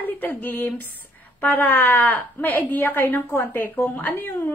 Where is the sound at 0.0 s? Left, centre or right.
Left.